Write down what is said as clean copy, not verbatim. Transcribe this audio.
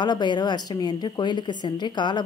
காலபைரவ அஷ்டமி அன்று கோயிலுக்கு சென்று கால